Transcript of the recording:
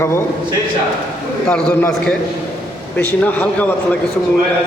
খাবো, তার জন্য আজকে বেশি না, হালকা পাতলা কিছু মুড়ি।